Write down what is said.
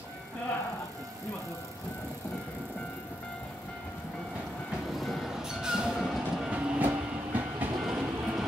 今。